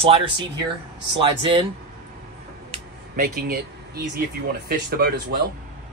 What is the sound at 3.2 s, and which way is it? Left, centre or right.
Speech, right.